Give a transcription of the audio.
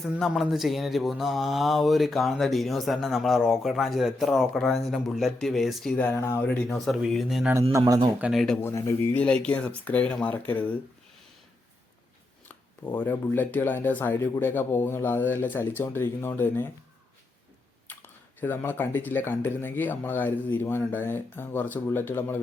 ഇന്ന് നമ്മളെന്ത് ചെയ്യാനായിട്ട് പോകുന്നു, ആ ഒരു കാണുന്ന ഡിനോസറിനെ നമ്മളെ റോക്കറ്റ് റാഞ്ചർ എത്ര റോക്കറ്റ് റാഞ്ചറിനെ ബുള്ളറ്റ് വേസ്റ്റ് ചെയ്താലാണ് ആ ഒരു ഡിനോസർ വീഴുന്നതെന്നാണ് ഇന്ന് നമ്മൾ നോക്കാനായിട്ട് പോകുന്നത്. നമ്മൾ വീഡിയോ ലൈക്ക് ചെയ്യാൻ സബ്സ്ക്രൈബ് ചെയ്യാൻ മറക്കരുത്. അപ്പോൾ ഓരോ ബുള്ളറ്റുകൾ അതിന്റെ സൈഡിൽ കൂടെയൊക്കെ പോകുന്നുള്ളൂ, അതെല്ലാം ചലിച്ചുകൊണ്ടിരിക്കുന്നതുകൊണ്ട് തന്നെ. പക്ഷെ നമ്മളെ കണ്ടിട്ടില്ല, കണ്ടിരുന്നെങ്കിൽ നമ്മളെ കാര്യത്തിൽ തീരുമാനം ഉണ്ടായി. കുറച്ച് ബുള്ളറ്റുകൾ നമ്മൾ.